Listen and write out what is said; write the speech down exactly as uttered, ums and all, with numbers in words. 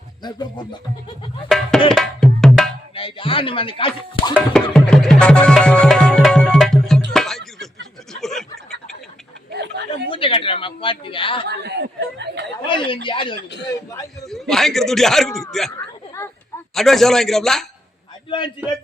நான் இப்ப போட்டேன். நைட்டு ஆறு மணி காசு. மூட்டை கட்டுறேம்மா பாத்துக்க. கோழி வந்து யாரு வந்து? வாங்கிக்கிற துட்டு யாரு கொடுக்குது? அட்வான்ஸ் எவ்வளோ வாங்கிக்கிறாப்ல? அட்வான்ஸ்.